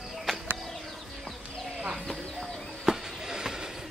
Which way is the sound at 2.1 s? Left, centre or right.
Centre.